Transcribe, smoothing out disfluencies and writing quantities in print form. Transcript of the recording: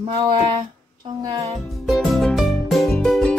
Maua, Tonga.